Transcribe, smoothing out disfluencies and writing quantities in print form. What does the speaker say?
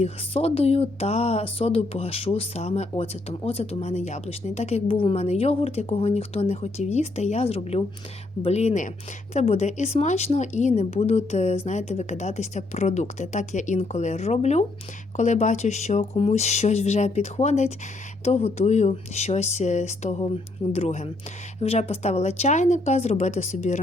Содою та соду погашу саме оцетом. Оцет у мене яблучний. Так як був у мене йогурт, якого ніхто не хотів їсти, я зроблю бліни. Це буде і смачно, і не будуть, знаєте, викидатися продукти. Так я інколи роблю, коли бачу, що комусь щось вже підходить, то готую щось з того друге. Вже поставила чайника, зробити собі.